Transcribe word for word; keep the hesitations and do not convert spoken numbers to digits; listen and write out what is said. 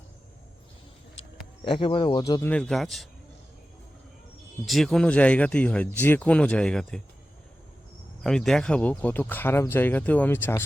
একেবারে অযত্নের গাছ, যে কোনো জায়গাতেই হয়, যে কোনো জায়গাতে। আমি দেখাবো কত খারাপ জায়গাতেও আমি চাষ।